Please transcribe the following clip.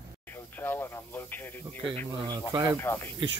Hotel, and I'm located near Okay, I'm gonna Jerusalem. try Copy.